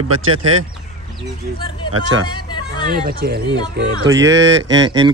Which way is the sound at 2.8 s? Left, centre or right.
Right.